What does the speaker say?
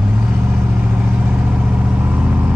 (no speech)